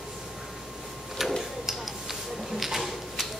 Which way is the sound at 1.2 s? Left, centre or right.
Centre.